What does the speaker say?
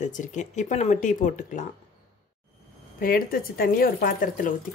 வச்சுருக்கேன். இப்போ நம்ம டீ போட்டுக்கலாம். இப்போ எடுத்து வச்ச தண்ணியை ஒரு பாத்திரத்தில் ஊற்றி.